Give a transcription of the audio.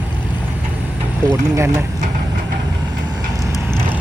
โหดเหมือนกันนะ